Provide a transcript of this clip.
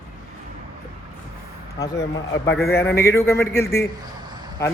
असं मग बाकी सगळ्यांना निगेटिव्ह कमेंट केली ती.